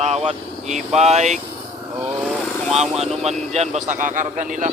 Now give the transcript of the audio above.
Tawad, e-bike, o kung ano man dyan, basta kakarga nila.